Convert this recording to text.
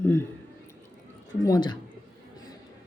খুব মজা।